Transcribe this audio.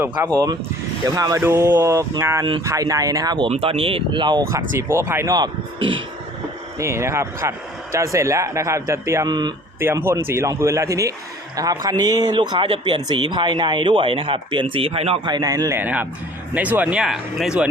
ครับผมเดี๋ยวพามาดูงานภายในนะครับผมตอนนี้เราขัดสีโป๊ภายนอก นี่นะครับ ขัดจะเสร็จแล้วนะครับ จะเตรียมพ่นสีรองพื้นแล้วทีนี้นะครับคันนี้ลูกค้าจะเปลี่ยนสีภายในด้วยนะครับ เปลี่ยนสีภายนอกภายในนั่นแหละนะครับ ในส่วนเนี้ยในส่วน